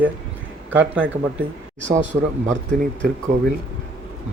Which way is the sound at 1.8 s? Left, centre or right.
Right.